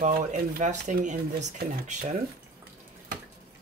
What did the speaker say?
About investing in this connection.